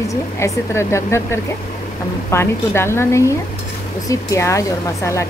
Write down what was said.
ऐसे तरह ढक ढक करके हम पानी तो डालना नहीं है, उसी प्याज और मसाला।